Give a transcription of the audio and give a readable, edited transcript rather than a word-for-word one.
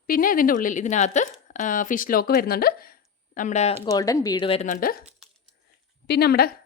പിന്നെ ഇതിന്റെ ഉള്ളിൽ ഇതിനകത്ത് ഫിഷ് ലോക്ക് വരുന്നുണ്ട്, നമ്മുടെ ഗോൾഡൻ ബീഡ് വരുന്നുണ്ട്. പിന്നെ നമ്മുടെ